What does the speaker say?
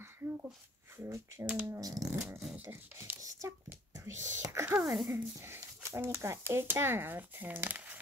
하는 거 보여주는데 시작부터 이거는 그러니까 일단 아무튼.